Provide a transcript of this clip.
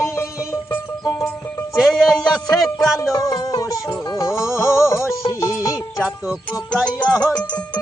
চেয়ে আছে কালো শশী, চাতক প্রায়।